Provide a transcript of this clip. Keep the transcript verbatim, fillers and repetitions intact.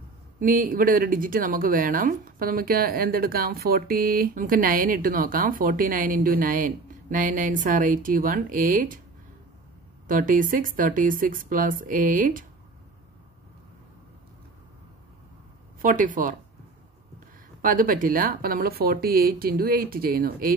ഇനി ഇവിടെ ഒരു ഡിജിറ്റ് നമുക്ക് വേണം. അപ്പം നമുക്ക് എന്തെടുക്കാം? ഫോർട്ടി, നമുക്ക് നയൻ ഇട്ട് നോക്കാം. Forty nine into nine, nine nines are eighty one, eight thirty six, thirty six plus eight forty four. അപ്പം അത് പറ്റില്ല. അപ്പം നമ്മൾ forty eight into eight ചെയ്യുന്നു.